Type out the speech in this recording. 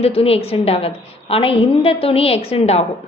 இந்த துணி எக்ஸ்டெண்ட் ஆகாது. ஆனால் இந்த துணி எக்ஸ்டெண்ட் ஆகும்.